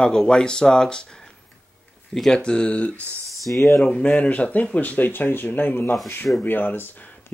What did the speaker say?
White Sox. You got the Seattle Mariners, I think, which they changed their name. I'm not for sure, to be honest.